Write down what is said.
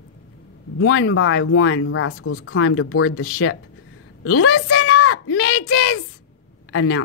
One by one, rascals climbed aboard the ship. "Listen up, mateys," announced.